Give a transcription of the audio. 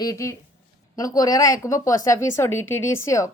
നിങ്ങൾ കൊറിയർ അയക്കുമ്പോൾ പോസ്റ്റ് ഓഫീസോ DTDCയോ.